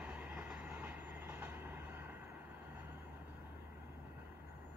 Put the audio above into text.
(no speech)